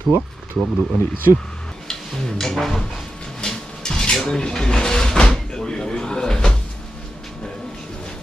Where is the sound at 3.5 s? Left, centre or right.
Centre.